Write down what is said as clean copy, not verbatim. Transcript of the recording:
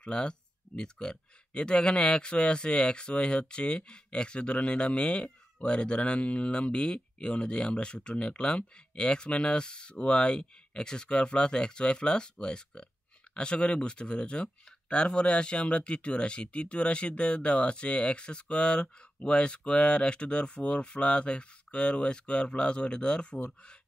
Plus B square. যেহেতু এখানে x Y আছে, এক্স ওয়াই হচ্ছে, এক্স ধরে নিলাম এ, ওয়াই ধরে নিলাম বি, এই অনুযায়ী আমরা সূত্র নিলাম x minus y x square plus x y plus y square. আশা করি বুঝতে পেরেছ। তারপরে আসি আমরা তৃতীয় রাশি। তৃতীয় রাশিতে দেওয়া আছে x square y square x to the power four plus x square y square plus y to the power four.